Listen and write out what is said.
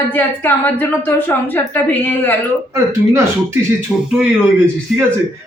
যে আজকে আমার জন্য তোর সংসারটা ভেঙে গেল। আরে তুই না সত্যি সেই ছোট্টই রয়ে গেছিস, ঠিক আছে?